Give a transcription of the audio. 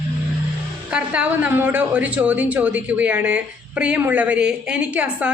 കർത്താവ് നമ്മോട് ഒരു ചോദ്യം ചോദിക്കുകയാണ്. പ്രിയമുള്ളവരെ, എനിക്ക്